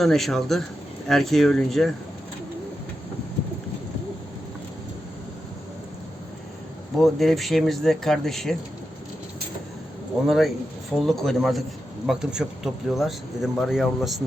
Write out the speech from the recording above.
Eş aldı. Erkeği ölünce. Bu deli fişeğimiz de kardeşi. Onlara folluk koydum artık. Baktım çöp topluyorlar. Dedim bari yavrulasın.